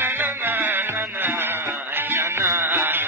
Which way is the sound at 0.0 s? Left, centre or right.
Right.